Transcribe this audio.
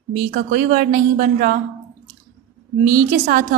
मी का कोई वर्ड नहीं बन रहा। मी के साथ।